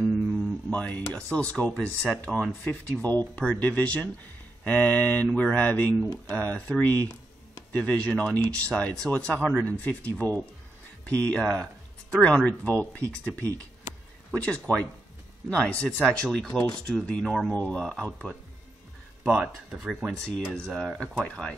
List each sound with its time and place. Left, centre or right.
0.7 s speech: centre
14.3 s speech: centre
19.3 s speech: centre
20.1 s speech: centre